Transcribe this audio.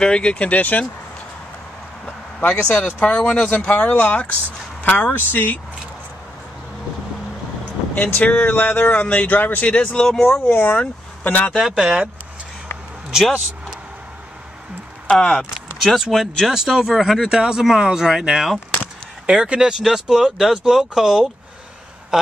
Very good condition. Like I said, it's power windows and power locks, power seat. Interior leather on the driver's seat is a little more worn, but not that bad. Just went just over 100,000 miles right now. Air conditioning does blow cold.